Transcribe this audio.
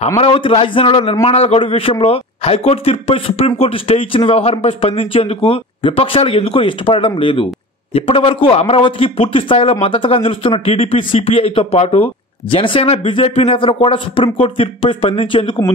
అమరావతి రాజధానిలో నిర్మాణాల గడువు విషయంలో హైకోర్టు తీర్పుపై supreme court stay ఇచ్చిన వ్యవహారంపై స్పందించేందుకు విపక్షాలు ఎందుకో ఇష్టపడడం లేదు. ఇప్పటి వరకు అమరావతికి పూర్తి స్థాయిలో మద్దతుగా నిలుస్తున్న టీడీపీ, సిపిఐతో పాటు జనసేన, బీజేపీ నేతలు కూడా సుప్రీంకోర్టు తీర్పుపై స్పందించేందుకు